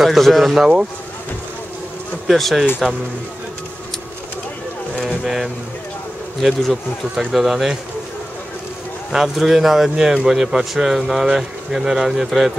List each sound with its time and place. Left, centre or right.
0.0 s speech: centre
0.6 s speech: centre
2.2 s speech: centre
5.0 s speech: centre
9.1 s speech: centre